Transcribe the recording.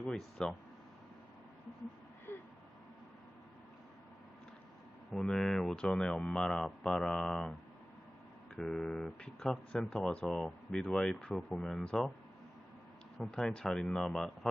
쉬고 있어. 오늘 오전에 엄마랑 아빠랑 그 피칵 센터 가서 midwife 보면서 성탄이 잘 있나.